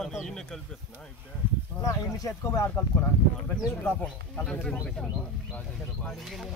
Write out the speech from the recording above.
ఈయన కలిపేస్తున్నా. ఇన్ని చేతుకోపోయి ఆడ కలుపుకున్నా. రాపోను.